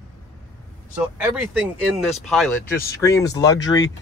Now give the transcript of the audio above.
So everything in this Pilot just screams luxury.